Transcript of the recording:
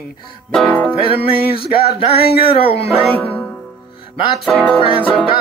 Methamphetamine's got dang good hold of me. My two friends have got.